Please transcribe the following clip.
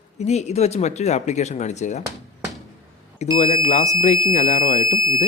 ഇനി ഇത് വെച്ച് മറ്റൊരു ആപ്ലിക്കേഷൻ കാണിച്ചു തരാം. ഇതുപോലെ ഗ്ലാസ് ബ്രേക്കിംഗ് അലാറമായിട്ടും ഇത്